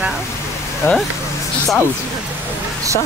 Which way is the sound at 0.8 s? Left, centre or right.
Left.